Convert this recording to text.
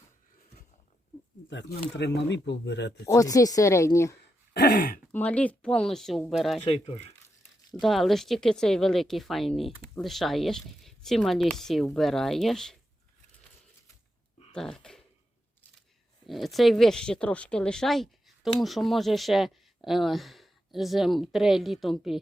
Так, нам треба малі повбирати. Оці середні. Малі повністю вбирай. Цей теж. Да, лише тільки цей великий файний лишаєш. Ці малі всі вбираєш. Так. Цей вище трошки лишай, тому що може ще з три літом.